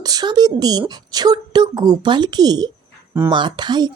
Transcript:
উৎসবের দিন ছোট্ট গোপালকে মাথায়।